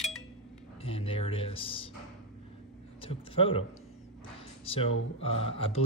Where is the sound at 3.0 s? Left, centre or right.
Centre.